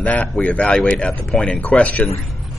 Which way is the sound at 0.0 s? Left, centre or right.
Left.